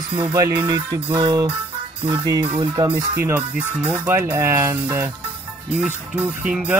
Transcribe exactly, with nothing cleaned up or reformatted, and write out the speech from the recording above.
Mobile, you need to go to the welcome screen of this mobile and uh, use two finger.